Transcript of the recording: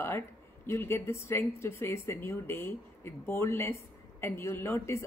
You'll get the strength to face the new day with boldness, and you'll notice.